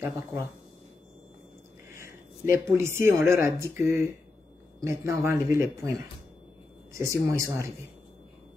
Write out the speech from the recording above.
Vas pas croire. Les policiers, on leur a dit que maintenant on va enlever les points là. C'est sur moi ils sont arrivés.